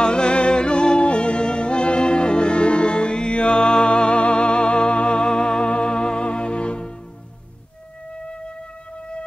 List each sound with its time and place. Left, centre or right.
0.0 s music: left